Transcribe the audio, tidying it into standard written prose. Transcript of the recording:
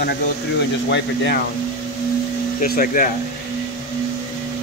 I'm gonna go through and just wipe it down, just like that.